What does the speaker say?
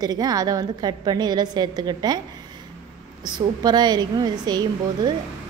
அதை வந்து கட் பண்ணி இதில் சேர்த்துக்கிட்டேன். சூப்பராக இருக்கும் இது செய்யும்போது.